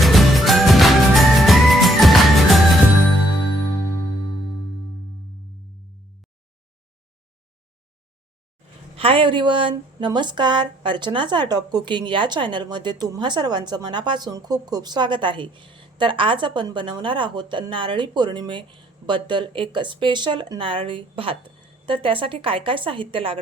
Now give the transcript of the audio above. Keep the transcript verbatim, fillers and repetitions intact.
Hi everyone, नमस्कार. अर्चना's art of cooking या चॅनलमध्ये तुम्हा सर्वांचं मनापासून खूप खूप स्वागत आहे. तर आज आपण बनवणार आहोत नारळी पौर्णिमेबद्दल एक स्पेशल नारळी भात. तर त्यासाठी काय काय साहित्य लागणार?